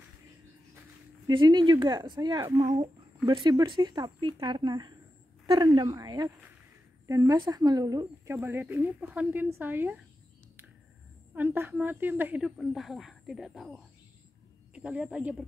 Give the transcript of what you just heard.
Di sini juga saya mau bersih-bersih, tapi karena terendam air dan basah melulu. Coba lihat ini pohon tin saya, entah mati entah hidup, entahlah, tidak tahu. Kita lihat aja.